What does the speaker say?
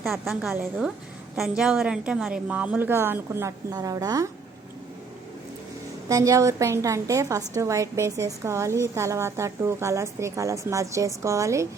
అర్థం కాలేదు. తంజావూరు అంటే మరి మామూలుగా అనుకున్నట్టున్నారు ఆవిడ. తంజావూరు పెయింట్ అంటే first white base వేసుకోవాలి, తర్వాత 2 colours 3 colours merge చేసుకోవాలి.